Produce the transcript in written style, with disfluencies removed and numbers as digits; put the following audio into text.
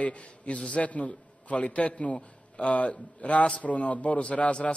Izuzetno kvalitetnu raspravu na Odboru za rad.